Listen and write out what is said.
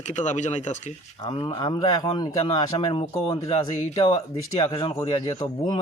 কিতা দাবি জানাইতে আজকে? আমরা এখন কেন আসামের মুখ্যমন্ত্রী আছে, এইটাও দৃষ্টি আকর্ষণ করিয়া যেহেতু বুম।